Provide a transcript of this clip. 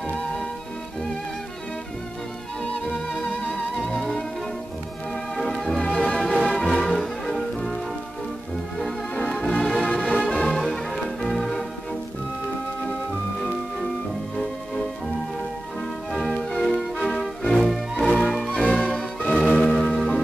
(no speech)